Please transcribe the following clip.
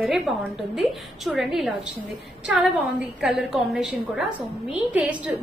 బాగుంటుంది. చూడండి ఇలా వచ్చింది, చాలా బాగుంది కలర్ కాంబినేషన్ కూడా. సో మీ టేస్ట్.